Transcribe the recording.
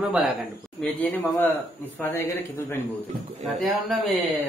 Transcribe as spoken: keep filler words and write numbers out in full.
බලා ගන්න පුළුවන්. මේ තියෙන්නේ මම නිෂ්පාදනය කරන කිතුල් පැණි බෝතලේ. රටේ යන්න මේ.